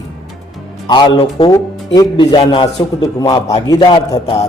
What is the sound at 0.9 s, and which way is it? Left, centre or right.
A man's voice, centre.